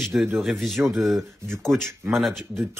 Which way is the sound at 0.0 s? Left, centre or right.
Centre.